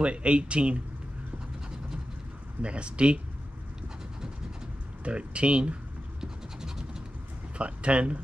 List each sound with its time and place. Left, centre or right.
0.0 s speech: right
2.6 s speech: right
5.0 s speech: right
6.2 s scratch: centre
7.5 s speech: right